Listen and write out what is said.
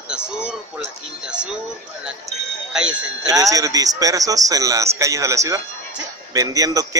Sur, por la Quinta Sur, en la calle Central. Es decir, dispersos en las calles de la ciudad. Sí. ¿Vendiendo qué?